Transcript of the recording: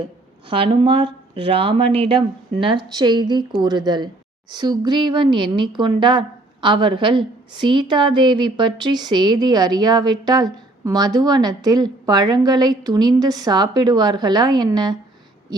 ஹனுமார் இராமனிடம் நற்செய்தி கூறுதல். சுக்ரீவன் எண்ணிக் கொண்டான், அவர்கள் சீதாதேவி பற்றிச் சேதி அறியாவிட்டால் மதுவனத்தில் பழங்களைத் துணிந்து சாப்பிடுவார்களா என்ன?